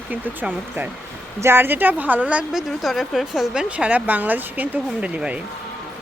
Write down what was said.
কিন্তু চমৎকার। যার যেটা ভালো লাগবে দ্রুত অর্ডার করে ফেলবেন, সারা বাংলাদেশে কিন্তু হোম ডেলিভারি।